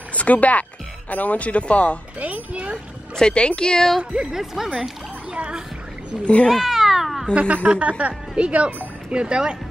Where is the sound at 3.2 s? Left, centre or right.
Left.